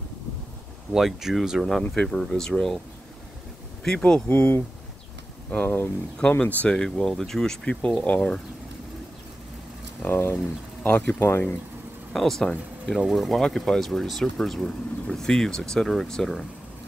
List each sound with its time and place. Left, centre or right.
0.9 s speech: centre
1.8 s speech: centre
3.8 s speech: centre
4.3 s speech: left
6.8 s speech: centre
10.0 s speech: left
11.1 s speech: left
12.1 s speech: centre